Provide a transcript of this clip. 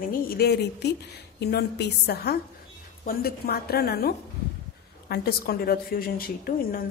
ಇದೇ ರೀತಿ ಇನ್ನೊಂದು ಪೀಸ್ ಸಹ, ಒಂದಕ್ಕೆ ಮಾತ್ರ ನಾನು ಅಂಟಿಸ್ಕೊಂಡಿರೋದು ಫ್ಯೂಷನ್ ಶೀಟು, ಇನ್ನೊಂದು.